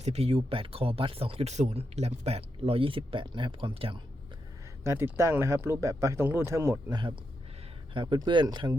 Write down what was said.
CPU 8 Core Bus 2.0 RAM 8 128 นะครับ ความจำ งานติดตั้งนะครับ รูปแบบปลั๊กตรงรุ่นทั้งหมดนะครับ หากเพื่อนๆทาง